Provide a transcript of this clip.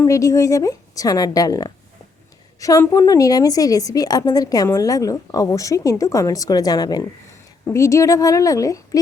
Ready হয়ে যাবে ছানার ডালনা। সম্পূর্ণ নিরামিষ এই রেসিপি আপনাদের কেমন লাগলো অবশ্যই কিন্তু কমেন্টস করে জানাবেন। ভিডিওটা ভালো লাগলে।